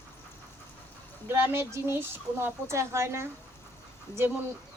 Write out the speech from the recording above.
গ্রামের জিনিস কোনো অপচয় হয় না, যেমন।